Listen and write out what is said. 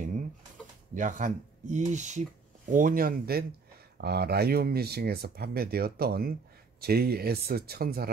약 한 25년 된 라이온 미싱에서 판매되었던 JS1004.